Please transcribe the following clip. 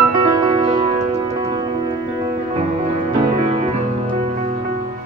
(no speech)